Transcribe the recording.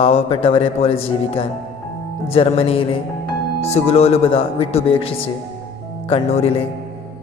പാവപ്പെട്ടവരെ പോലെ ജീവിക്കാൻ ജർമ്മനിയിലെ സുഖലോലുപത വിട്ടുപേക്ഷിച്ച് കണ്ണൂരിലെ